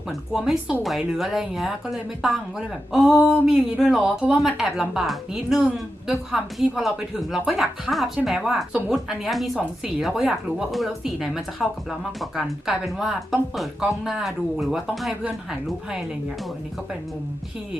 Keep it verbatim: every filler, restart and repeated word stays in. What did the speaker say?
เหมือนกลัวไม่สวยหรืออะไรเงี้ย ก็เลยไม่ตั้งก็เลยแบบโอ้มีอย่างนี้ด้วยเหรอ เพราะว่ามันแอบลำบากนิดนึง ด้วยความที่พอเราไปถึงเราก็อยากทาบใช่ไหมว่า สมมุติอันเนี้ยมีสองสีเราก็อยากรู้ว่าเออแล้วสีไหนมันจะเข้ากับเรามากกว่ากัน กลายเป็นว่าต้องเปิดกล้องหน้าดูหรือว่าต้องให้เพื่อนถ่ายรูปให้อะไรเงี้ยเอออันนี้ก็เป็นมุมที่